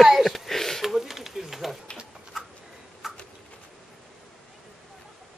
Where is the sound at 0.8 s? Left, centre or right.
Centre.